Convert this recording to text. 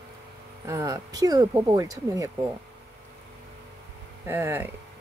피의 보복을 천명했고.